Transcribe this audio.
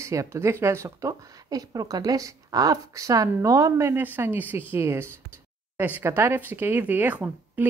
Από το 2008 έχει προκαλέσει αυξανόμενες ανησυχίες. Θέση κατάρρευση και ήδη έχουν πλήξει.